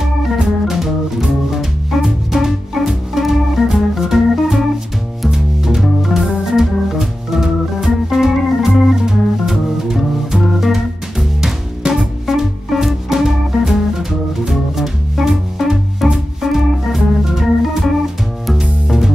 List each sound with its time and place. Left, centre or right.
0.0 s organ: centre
2.0 s music: centre
5.8 s organ: centre
9.0 s music: centre
16.0 s organ: centre
18.6 s music: centre